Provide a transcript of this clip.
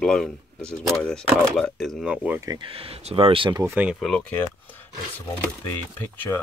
Blown. This is why this outlet is not working. It's a very simple thing. If we look here, it's the one with the picture.